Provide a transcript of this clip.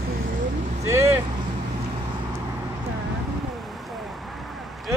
0 4 3 1 2 5